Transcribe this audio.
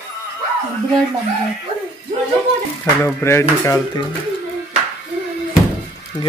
Bread ला bread. चलो bread निकालते हैं।